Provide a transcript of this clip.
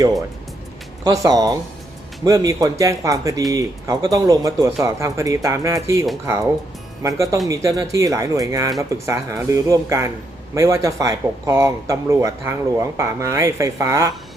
โยชน์ ข้อ 2 เมื่อมีคนแจ้งความคดี เขาก็ต้องลงมาตรวจสอบทำคดีตามหน้าที่ของเขา มันก็ต้องมีเจ้าหน้าที่หลายหน่วยงานมาปรึกษาหารือร่วมกัน ไม่ว่าจะฝ่ายปกครอง ตำรวจ ทางหลวง ป่าไม้ ไฟฟ้า